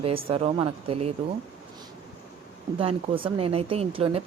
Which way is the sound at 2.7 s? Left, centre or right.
Centre.